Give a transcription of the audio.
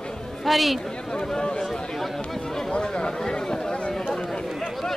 Fari.